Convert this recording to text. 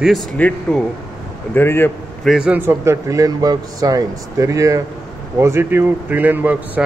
This lead to there is a presence of the Trendelenburg signs. There is a positive Trendelenburg sign.